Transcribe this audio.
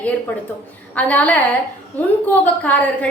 ஏற்படுத்தும். அதனால முன்கோபக்காரர்கள்.